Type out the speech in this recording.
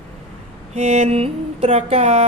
เห็นตระกา